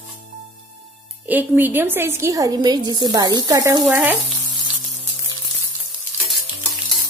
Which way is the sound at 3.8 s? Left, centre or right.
Centre.